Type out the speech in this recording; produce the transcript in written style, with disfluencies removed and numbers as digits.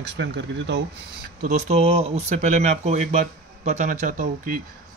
Explain करके देता हूँ। तो दोस्तों, उससे पहले मैं आपको एक बात बताना चाहता हूँ कि।